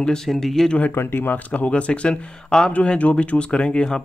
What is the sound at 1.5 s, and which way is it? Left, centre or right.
Speech, left.